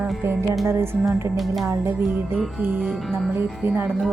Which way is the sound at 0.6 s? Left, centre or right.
Right.